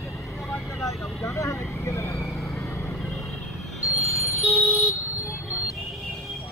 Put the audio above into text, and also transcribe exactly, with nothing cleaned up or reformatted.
आवाज लगाएगा, वो जाना है।